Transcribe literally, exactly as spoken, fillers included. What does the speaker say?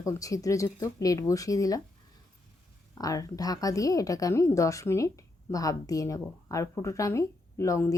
এরকম ছিদ্রযুক্ত প্লেট বসিয়ে দিলাম আর ঢাকা দিয়ে এটাকে আমি দশ মিনিট ভাপ দিয়ে নেব। আর ফুটোটা আমি লং দিয়ে।